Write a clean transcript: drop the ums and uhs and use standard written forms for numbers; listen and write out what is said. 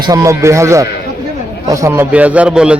95,000, 95,000 বলে।